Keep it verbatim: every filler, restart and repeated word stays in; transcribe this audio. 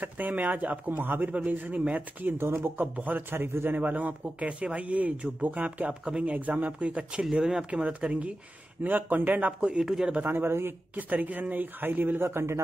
सकते हैं। मैं आज आपको महावीर पब्लिकेशन की मैथ्स की इन दोनों बुक का बहुत अच्छा रिव्यू देने वाला हूं। आपको कैसे भाई ये जो बुक है आपके अपकमिंग एग्जाम में आपको एक अच्छे लेवल में आपकी मदद करेंगी। इनका कंटेंट आपको ए टू जेड बताने वाला हूँ, ये किस तरीके से एक हाई लेवल का कंटेंट।